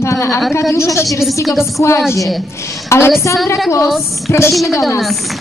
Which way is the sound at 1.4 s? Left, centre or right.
Centre.